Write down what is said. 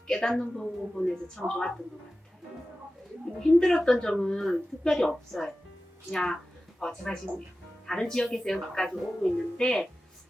깨닫는 부분에서 참 좋았던 것 같아요. 그리고 힘들었던 점은 특별히 없어요. 그냥 제가 지금 다른 지역에서 여기까지 오고 있는데.